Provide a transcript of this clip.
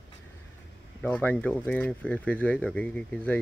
Đo vanh chỗ cái phía dưới của cái dây.